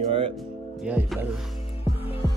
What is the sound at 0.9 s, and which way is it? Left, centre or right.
Music, centre.